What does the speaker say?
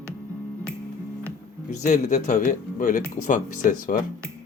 150'de tabi böyle ufak bir ses var.